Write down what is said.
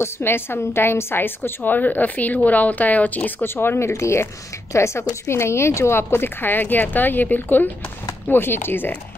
उसमें sometime size कुछ और फील हो रहा होता है और चीज़ कुछ और मिलती है, तो ऐसा कुछ भी नहीं है। जो आपको दिखाया गया था ये बिल्कुल वही चीज़ है।